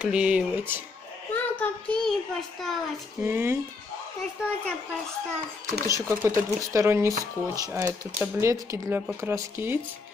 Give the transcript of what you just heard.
Склеивать. Мам, какие подставочки? Да что за подставки? Тут еще какой-то двухсторонний скотч. А это таблетки для покраски яиц.